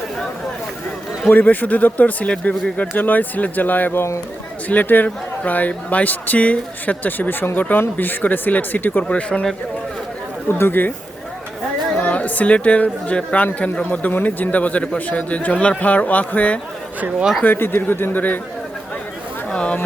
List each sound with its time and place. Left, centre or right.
1.3 s speech: left
3.0 s speech: left
9.0 s speech: left
10.5 s speech: left
11.9 s speech: left
17.4 s speech: left
19.5 s speech: left